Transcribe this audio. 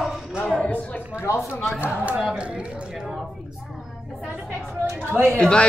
You're also not supposed to have a YouTube channel off of the school. The sound effects really help. Goodbye.